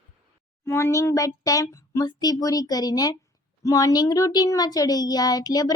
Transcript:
Morning bed time મસ્તી પૂરી કરીને morning રૂટીનમાં ચડી ગયા એટલે.